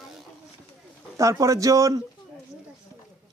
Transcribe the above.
তারপরের জন।